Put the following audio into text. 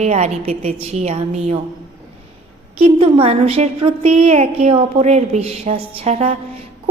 আড়ি পেতেছি আমিও। কিন্তু মানুষের প্রতি একে অপরের বিশ্বাস ছাড়া।